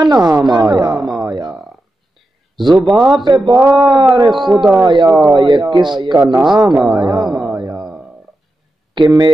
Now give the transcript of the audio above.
नाम आया। ज़ुबां पे बार खुदाया ये किसका नाम आया कि।